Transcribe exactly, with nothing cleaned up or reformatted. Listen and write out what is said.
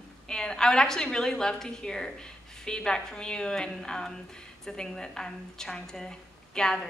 And I would actually really love to hear feedback from you, and um, it's a thing that I'm trying to gather.